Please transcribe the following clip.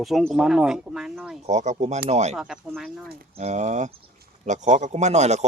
ทรงกุมารน้อย เข้าทรงกุมารน้อย ขอกับกุมารน้อย ขอกับกุมารน้อย เออ แล้วขอกับกุมารน้อย แล้วข